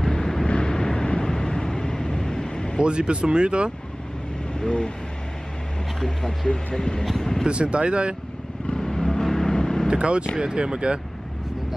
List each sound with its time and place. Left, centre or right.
0.0 s vehicle: centre
0.5 s vehicle: left
2.8 s speech: right
4.6 s speech: left
5.9 s speech: centre
7.4 s speech: right
8.7 s vehicle: centre
9.9 s speech: right
10.4 s speech: right